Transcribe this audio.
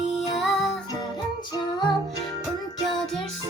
사랑처럼 움켜쥘 수.